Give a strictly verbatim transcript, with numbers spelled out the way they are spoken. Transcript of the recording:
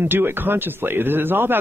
Do it consciously. This is all about